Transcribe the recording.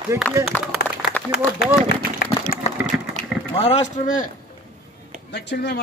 देखिए कि वो दौर महाराष्ट्र में, दक्षिण में।